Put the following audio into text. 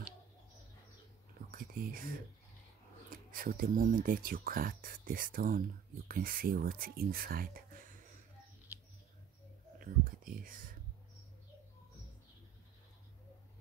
Look at this. So the moment that you cut the stone, you can see what's inside. Look at this.